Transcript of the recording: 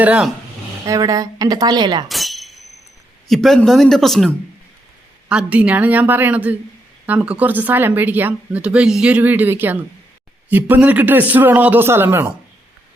തരാം. എവിടെ? എന്റെ തലയിലാ? ഇപ്പൊ എന്താ നിന്റെ പ്രശ്നം? അതിനാണ് ഞാൻ പറയണത്, നമുക്ക് കുറച്ച് സ്ഥലം മേടിക്കാം, എന്നിട്ട് വലിയൊരു വീട് വെക്കാന്ന്. ഇപ്പൊ നിനക്ക് ഡ്രസ്സ് വേണോ അതോ സ്ഥലം വേണോ?